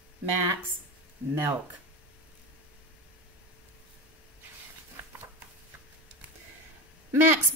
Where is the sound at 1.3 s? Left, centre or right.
Right.